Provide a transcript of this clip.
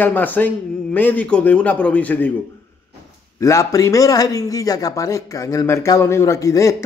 Almacén médico de una provincia y digo, la primera jeringuilla que aparezca en el mercado negro aquí de